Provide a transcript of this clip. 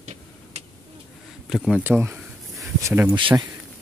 Được mà cho sẽ được một say.